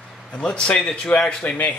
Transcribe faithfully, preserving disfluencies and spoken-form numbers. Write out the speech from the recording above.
And let's say that you actually may